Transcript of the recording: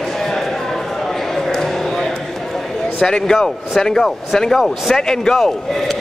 Set and go, set and go, set and go, set and go.